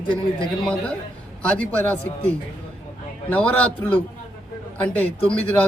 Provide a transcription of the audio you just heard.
జనని జగన్మాత ఆదిపరాశక్తి నవరాత్రులు అంటే 9.